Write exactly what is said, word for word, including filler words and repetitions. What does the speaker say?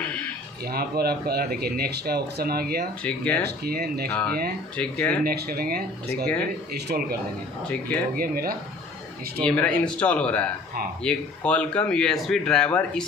यहाँ पर आपका देखिए नेक्स्ट का ऑप्शन आ गया। ठीक है। नेक्स्ट किए, नेक्स्ट हाँ, किए, ठीक है। फिर नेक्स्ट करेंगे, ठीक है। फिर इंस्टॉल कर देंगे। ठीक है। हो गया मेरा। ये मेरा इंस्टॉल हो रहा है। हाँ। ये Qualcomm U S B driver. इस।